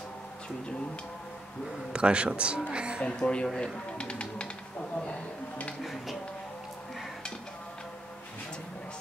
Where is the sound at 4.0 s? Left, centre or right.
Left.